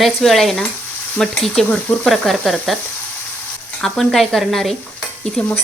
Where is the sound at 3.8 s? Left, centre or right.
Centre.